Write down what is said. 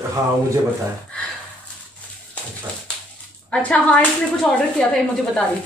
हाँ मुझे पता है। अच्छा हाँ, इसने कुछ ऑर्डर किया था, ये मुझे बता रही।